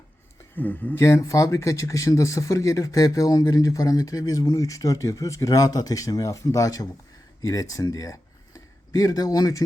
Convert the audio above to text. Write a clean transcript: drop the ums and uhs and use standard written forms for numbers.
Fabrika çıkışında 0 gelir. PP 11. parametre, biz bunu 3-4 yapıyoruz ki rahat ateşleme yapsın, daha çabuk iletsin diye. Bir de 13.